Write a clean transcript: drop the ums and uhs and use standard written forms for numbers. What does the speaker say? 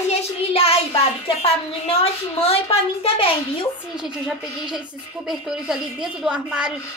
E esse lilás aí, Babi, que é pra mim, nossa mãe e pra mim também, viu? Sim, gente, eu já peguei já esses cobertores ali dentro do armário.